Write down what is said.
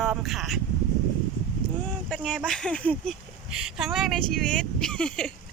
อมค่ะ เป็นไงบ้าง ครั้งแรกในชีวิต